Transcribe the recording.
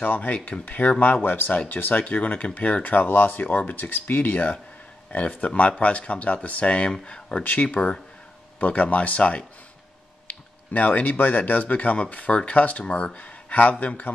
Tell them, hey, compare my website just like you're going to compare Travelocity, Orbitz, Expedia, and if my price comes out the same or cheaper, book on my site. Now, anybody that does become a preferred customer, have them come